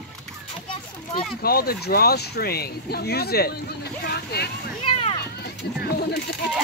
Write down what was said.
I got some water. It's called a drawstring. Use it. Yeah.